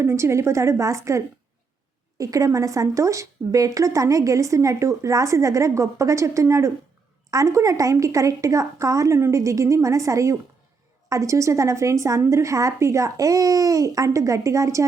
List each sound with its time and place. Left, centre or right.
0.0 s speech: right